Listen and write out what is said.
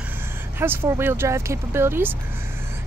Has four-wheel drive capabilities.